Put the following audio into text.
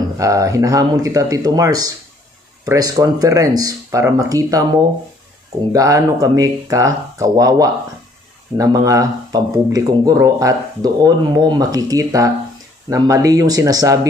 Hinahamon kita, Tito Mars, press conference para makita mo kung gaano kami kawawa na mga pampublikong guro at doon mo makikita na mali yung sinasabi.